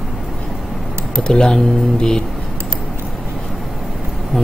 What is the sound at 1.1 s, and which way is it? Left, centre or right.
Speech, centre.